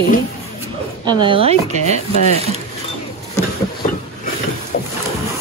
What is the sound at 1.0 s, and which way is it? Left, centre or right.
Speech, centre.